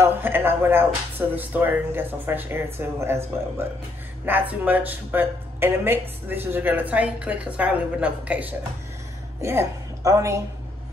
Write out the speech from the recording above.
Oh, and I went out to the store and got some fresh air too as well, but not too much. But in the mix, this is your girl Latonya. Click subscribe, leave a notification. Yeah, only.